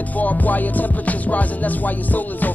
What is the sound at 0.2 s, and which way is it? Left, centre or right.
Music, left.